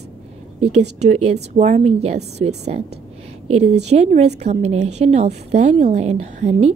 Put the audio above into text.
because through its warming yet sweet scent. It is a generous combination of vanilla and honey.